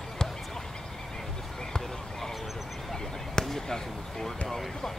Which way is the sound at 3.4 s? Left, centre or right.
Left.